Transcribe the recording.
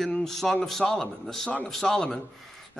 In Song of Solomon. The Song of Solomon